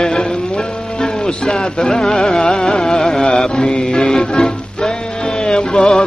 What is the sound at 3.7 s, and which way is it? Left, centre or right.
Music, left.